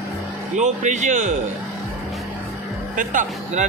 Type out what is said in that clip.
Low pressure tetap.